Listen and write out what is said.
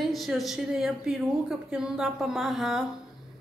Gente, eu tirei a peruca porque não dá pra amarrar.